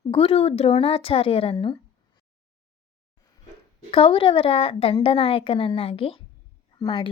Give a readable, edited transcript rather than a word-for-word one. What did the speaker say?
ಗುರು ದ್ರೋಣಾಚಾರ್ಯರನ್ನು ಕೌರವರ ದಂಡನಾಯಕನನ್ನಾಗಿ.